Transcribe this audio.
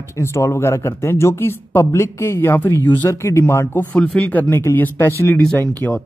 Install वगैरह करते हैं, जो कि पब्लिक के या फिर यूजर की डिमांड को फुलफिल करने के लिए स्पेशली डिजाइन किया होता है।